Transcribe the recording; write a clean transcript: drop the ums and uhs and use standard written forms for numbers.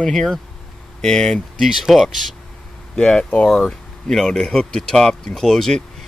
In here, and these hooks that are, you know, to hook the top and close it.